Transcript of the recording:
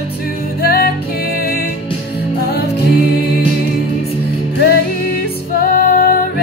To the King of Kings, praise forever.